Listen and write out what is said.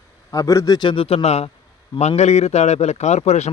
అభివృద్ధి చెందుతున్న మంగళగిరి తాడేపల్లి కార్పొరేషన్.